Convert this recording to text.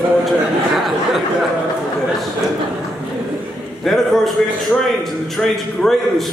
Then, of course, we had trains, and the trains greatly